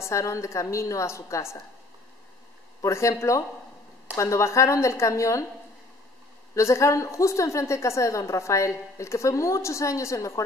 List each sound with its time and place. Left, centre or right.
0.0 s a woman's voice: left
2.8 s a woman's voice: left
6.5 s a woman's voice: left